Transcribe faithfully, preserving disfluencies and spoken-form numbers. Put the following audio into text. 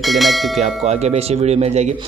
कर लेना, क्योंकि आपको आगे भी ऐसी वीडियो मिल जाएगी।